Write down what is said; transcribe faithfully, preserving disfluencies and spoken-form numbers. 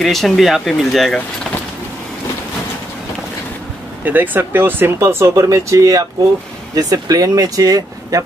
Creation भी यहाँ पे मिल जाएगा। ये देख सकते हो, सिंपल सोबर में चाहिए आपको, जैसे प्लेन में चाहिए या।